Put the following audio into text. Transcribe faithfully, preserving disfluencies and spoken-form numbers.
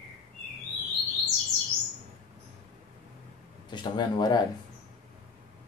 Vocês estão vendo o horário?